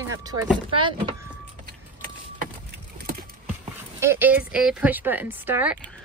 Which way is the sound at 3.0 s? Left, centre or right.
Right.